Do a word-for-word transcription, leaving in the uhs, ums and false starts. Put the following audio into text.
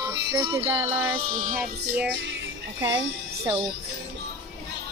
Fifty dollars we have here. Okay, so.